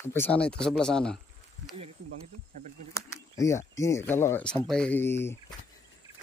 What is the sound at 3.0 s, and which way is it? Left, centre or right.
Speech, centre.